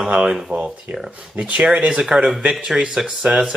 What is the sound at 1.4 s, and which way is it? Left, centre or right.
Speech, right.